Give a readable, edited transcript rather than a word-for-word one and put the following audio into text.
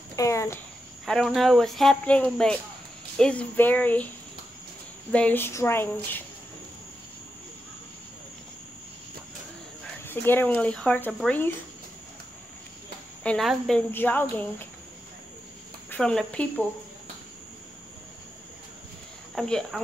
And I don't know what's happening, but it's very, very strange. It's getting really hard to breathe. And I've been jogging from the people. I'm